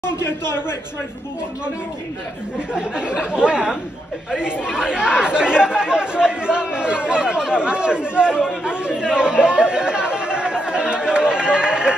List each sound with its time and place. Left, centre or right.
0.2 s a man's voice: left
2.7 s speech: right